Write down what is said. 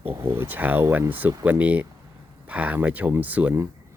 โอ้โห เช้าวันศุกร์วันนี้ พามาชมสวน